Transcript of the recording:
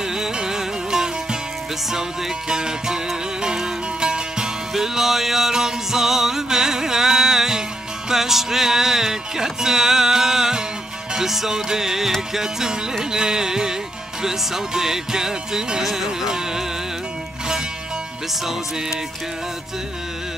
Bi sewdê ketim. Bila yaram zan bey beşqê ketim. Bi sewdê ketim lê lê bi sewdê ketim. Bi sewdê ketim.